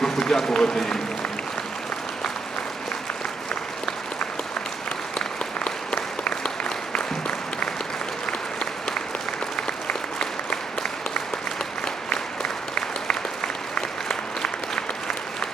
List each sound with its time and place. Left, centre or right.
0.0 s speech: centre
5.2 s applause: left
9.6 s applause: left
12.0 s applause: left